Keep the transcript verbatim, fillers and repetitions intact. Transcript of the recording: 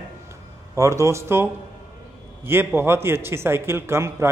और दोस्तों ये बहुत ही अच्छी साइकिल कम प्राइस।